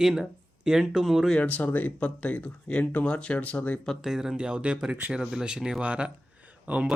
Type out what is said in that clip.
ಇನ್ನು 8-3-2025, 8 ಮಾರ್ಚ್ 2025ರಂದು ಯಾವುದೇ ಪರೀಕ್ಷೆ ಇರೋದಿಲ್ಲ ಶನಿವಾರ. 9.